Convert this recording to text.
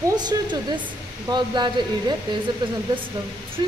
Posterior to this gallbladder area, there is a presence of this the three